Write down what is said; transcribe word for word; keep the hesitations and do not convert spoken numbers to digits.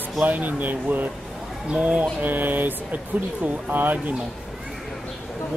Explaining their work more as a critical argument.